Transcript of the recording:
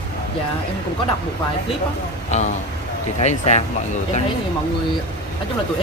Dạ, em cũng có đọc một vài clip á. Chị thấy sao mọi người? Em thấy thì mọi người, nói chung là tụi.